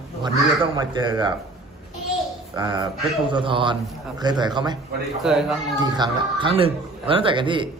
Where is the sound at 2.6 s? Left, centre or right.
Centre.